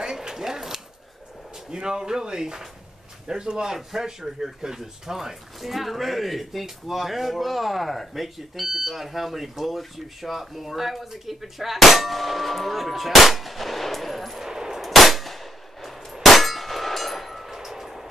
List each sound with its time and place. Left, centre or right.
0.0 s a sound: centre
1.7 s speech: centre
14.5 s gunshot: centre
14.9 s clang: centre